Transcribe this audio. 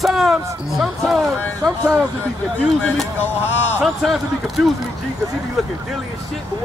Sometimes it be confusing me. Sometimes it be confusing me, G, because he be looking dilly as shit. But